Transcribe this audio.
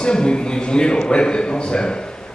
Muy, muy, muy elocuente, ¿no? O sea,